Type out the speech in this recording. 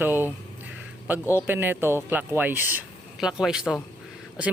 So, pag open nito, clockwise. Clockwise to. Kasi